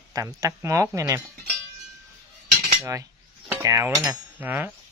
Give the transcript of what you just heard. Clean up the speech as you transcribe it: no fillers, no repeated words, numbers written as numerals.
Tạm tắt mốt nha anh em. Rồi cào đó nè, đó.